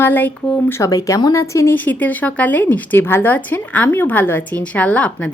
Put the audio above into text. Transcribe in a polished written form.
আলাইকুম, সবাই কেমন আছেন এই শীতের সকালে? নিশ্চয়ই ভালো আছেন, আমিও ভালো আছি ইনশাআল্লাহ। আপনাদের।